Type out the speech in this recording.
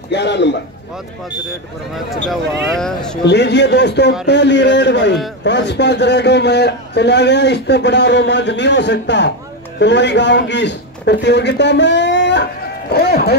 11 number. 5-5 red पर match चला हुआ है। लीजिए दोस्तों, पहली रेड भाई 5-5 रेडों में चला गया। इससे बड़ा रोमांच नहीं हो सकता कलोई गांव की इस प्रतियोगिता में। ओहो।